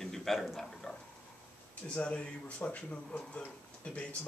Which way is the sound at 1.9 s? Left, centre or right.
Left.